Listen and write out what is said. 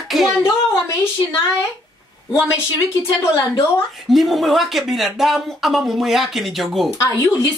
Wa ndoa wameishi naye, wameshiriki tendo la ndoa. Ni mume wake binadamu ama mume yake ni jogoo? Are you listening?